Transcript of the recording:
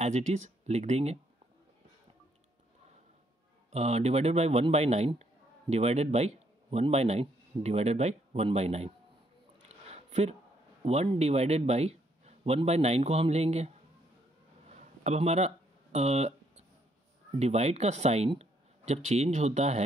As it is लिख देंगे, divided by 1 by 9 divided by 1 by 9 divided by 1 by 9। फिर 1 divided by 1 by 9 को हम लेंगे। अब हमारा डिवाइड का साइन जब चेंज होता है।